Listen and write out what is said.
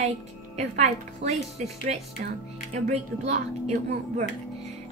Like, if I place this redstone and break the block, it won't work.